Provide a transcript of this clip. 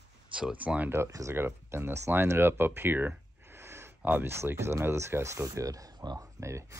So it's lined up, because I got to bend this, line it up up here, obviously, because I know this guy's still good. Well, maybe.